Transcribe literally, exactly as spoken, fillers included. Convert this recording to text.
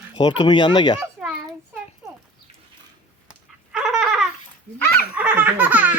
Hortumun yanına gel.